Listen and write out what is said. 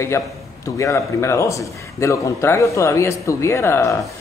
Ya tuviera la primera dosis. De lo contrario, todavía estuviera.